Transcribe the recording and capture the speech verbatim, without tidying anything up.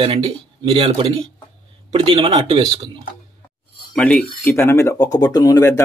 అండి మిరియాల పొడిని. ఇప్పుడు దీన్ని మనం అట్టు వేసుకుందాం. మళ్ళీ ఈ పెనం మీద ఒక్క బొట్టు నూనె వేద్దాం.